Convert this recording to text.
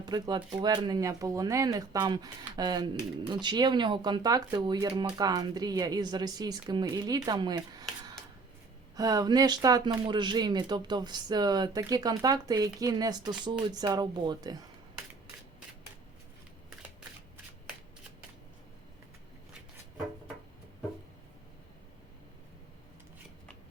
Наприклад, повернення полонених, там, ну, чи є в нього контакти у Єрмака Андрія із російськими елітами в нештатному режимі, тобто такі контакти, які не стосуються роботи.